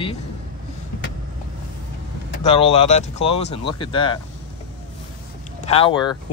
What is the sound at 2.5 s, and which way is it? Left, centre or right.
Speech, left.